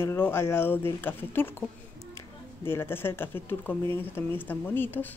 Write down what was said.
Al lado del café turco, de la taza del café turco. Miren, estos también están bonitos.